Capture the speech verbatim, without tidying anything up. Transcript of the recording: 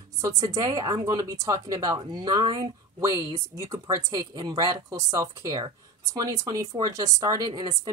So today I'm gonna be talking about nine ways you can partake in radical self-care. twenty twenty-four just started and it's